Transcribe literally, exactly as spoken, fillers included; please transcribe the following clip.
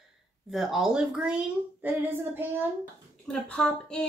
the olive green that it is in the pan. I'm gonna pop in.